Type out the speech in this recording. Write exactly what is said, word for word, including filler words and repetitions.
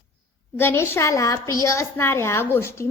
गणेशाला प्रिय असणाऱ्या गोष्टी.